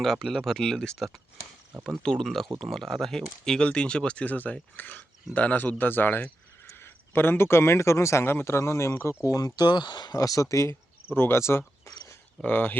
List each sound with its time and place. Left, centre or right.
0.0 s speech: centre; by 9.1 s left
9.2 s speech: left
10.2 s speech: left
11.1 s speech: left
12.4 s speech: left